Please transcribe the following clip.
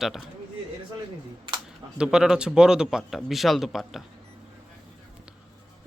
দোপাট্টাটা হচ্ছে বড় দোপাট্টা, বিশাল দোপাট্টা।